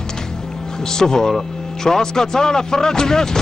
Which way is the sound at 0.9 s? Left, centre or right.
Centre.